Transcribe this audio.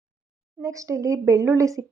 Next ಇಲ್ಲಿ ಬೆಳ್ಳುಳ್ಳಿ ಸಿಪ್ಪೆ.